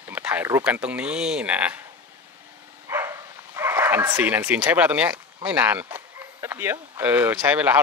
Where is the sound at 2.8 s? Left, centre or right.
Centre.